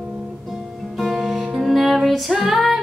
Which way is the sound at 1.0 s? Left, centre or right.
Centre.